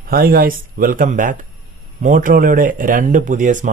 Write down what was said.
Hi guys, welcome back. മോട്ടറോളയുടെ രണ്ട് പുതിയ smart